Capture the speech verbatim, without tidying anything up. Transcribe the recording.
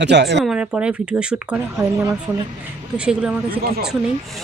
কিচ্ছু আমার পরে ভিডিও শ্যুট করা হয়নি আমার ফোনে, তো সেগুলো আমার কাছে কিচ্ছু নেই।